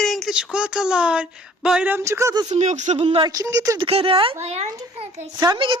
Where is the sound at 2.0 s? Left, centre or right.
Right.